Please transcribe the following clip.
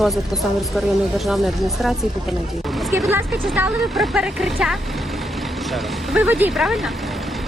Розвитку Самбірської районної державної адміністрації Пупа Надія. Скажіть, будь ласка, чи знали ви про перекриття? Ще раз. Ви водій, правильно?